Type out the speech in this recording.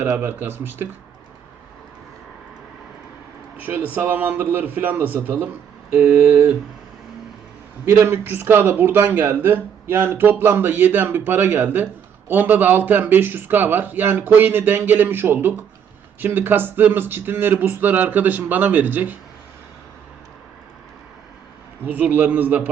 Beraber kasmıştık. Şöyle salamandırları falan da satalım. 1M 300K da buradan geldi. Yani toplamda 7M bir para geldi. Onda da 6M 500K var. Yani coin'i dengelemiş olduk. Şimdi kastığımız çitinleri, boostları arkadaşım bana verecek. Huzurlarınızda.